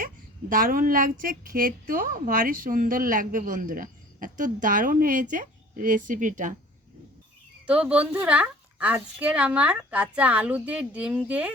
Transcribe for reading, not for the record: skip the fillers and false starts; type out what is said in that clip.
দারুণ লাগছে, খেতেও ভারী সুন্দর লাগবে বন্ধুরা, এত দারুণ হয়েছে রেসিপিটা। তো বন্ধুরা, আজকের আমার কাঁচা আলু দিয়ে ডিম দিয়ে।